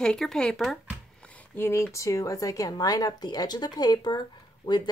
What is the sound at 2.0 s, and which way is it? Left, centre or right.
Speech, left.